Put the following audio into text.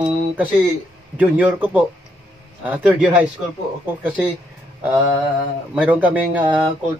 Kasi junior ko po, third year high school po ako kasi mayroon kaming